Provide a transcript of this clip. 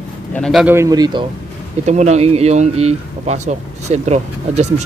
Yan, ang gagawin mo dito, ito muna ang iyong ipapasok sa sentro. Adjust mo siya.